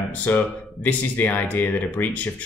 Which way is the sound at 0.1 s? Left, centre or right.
Left.